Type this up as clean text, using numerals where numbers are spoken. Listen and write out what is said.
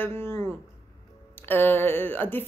Des.